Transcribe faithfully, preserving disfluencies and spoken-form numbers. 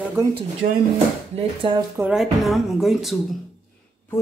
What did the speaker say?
You are going to join me later, because right now I'm going to.